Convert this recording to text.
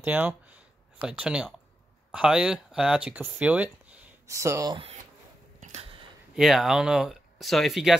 Down. If I turn it higher, I actually could feel it. So yeah, I don't know. So if you guys